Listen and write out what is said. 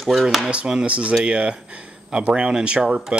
Square than this one. This is a Brown and Sharpe.